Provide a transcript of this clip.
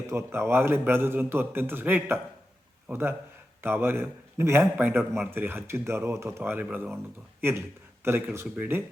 ಅಥವಾ ತಾವಾಗಲೇ ಬೆಳೆದಿದ್ರಂತೂ ಅತ್ಯಂತ ಶ್ರೇಷ್ಠ, ಹೌದಾ? ತಾವಾಗ ನಿಮ್ಗೆ ಹೆಂಗೆ ಪಾಯಿಂಟ್ ಔಟ್ ಮಾಡ್ತೀರಿ, ಹಚ್ಚಿದ್ದಾರೋ ಅಥವಾ ತಾವಾಗಲೇ ಬೆಳೆದೋ ಅನ್ನೋದು? ಇರಲಿ, ತಲೆ ಕೆಡಿಸಬೇಡಿ.